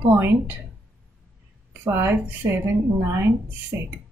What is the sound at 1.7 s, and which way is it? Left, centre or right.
Speech, right.